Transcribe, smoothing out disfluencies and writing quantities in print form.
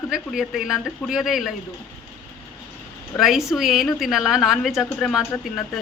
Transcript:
ಹಾಕಿದ್ರೆ ಕುಡಿಯುತ್ತೆ, ಇಲ್ಲಾಂದರೆ ಕುಡಿಯೋದೇ ಇಲ್ಲ ಇದು. ರೈಸು ಏನು ತಿನ್ನಲ್ಲ, ನಾನ್ ವೆಜ್ ಹಾಕಿದ್ರೆ ಮಾತ್ರ ತಿನ್ನತ್ತೆ.